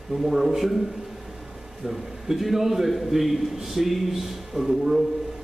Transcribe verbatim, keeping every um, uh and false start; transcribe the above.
No more ocean? No. Did you know that the seas of the world